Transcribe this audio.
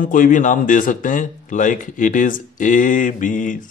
कोई भी नाम दे सकते हैं, like it is A B।